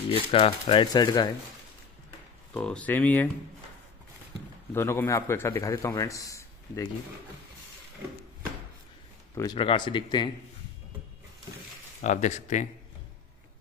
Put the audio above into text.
ये इसका right side का है, तो सेम ही है। दोनों को मैं आपको एक साथ दिखा देता हूँ फ्रेंड्स। देखिए तो इस प्रकार से दिखते हैं, आप देख सकते हैं।